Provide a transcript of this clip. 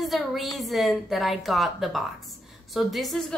This is the reason that I got the box. So this is